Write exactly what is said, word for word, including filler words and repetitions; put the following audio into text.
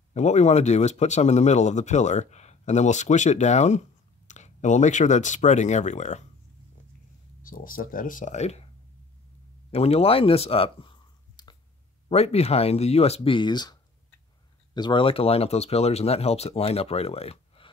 And what we want to do is put some in the middle of the pillar, and then we'll squish it down, and we'll make sure that it's spreading everywhere. So we'll set that aside. And when you line this up, right behind the U S Bs is where I like to line up those pillars, and that helps it line up right away.